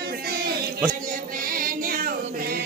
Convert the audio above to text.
बस।